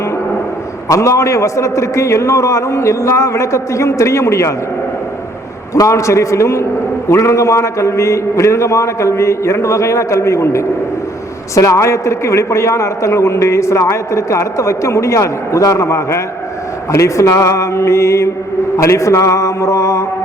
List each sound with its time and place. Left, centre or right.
0.9 s a man's voice: left
5.9 s a man's voice: left